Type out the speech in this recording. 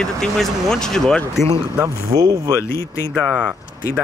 Ainda tem mais um monte de loja. Tem uma da Volvo ali, tem da